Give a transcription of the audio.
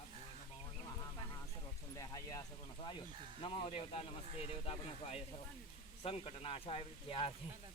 नमो नमः महासर्वसन्देहाय सर्वनसाय नमो देवता नमस्ते देवता पुनस्वाय सर्व संकटनाशाय वृद्ध्यार्थे।